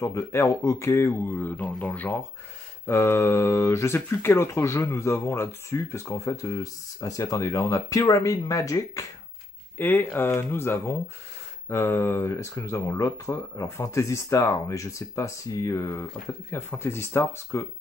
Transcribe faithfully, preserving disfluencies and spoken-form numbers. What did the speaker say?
Sorte de air hockey ou euh, dans, dans le genre. Euh, je sais plus quel autre jeu nous avons là-dessus, parce qu'en fait, euh, ah si, attendez, là on a Pyramid Magic, et euh, nous avons, euh, est-ce que nous avons l'autre? Alors Phantasy Star, mais je sais pas si, euh, ah, peut-être qu'il y a Phantasy Star, parce que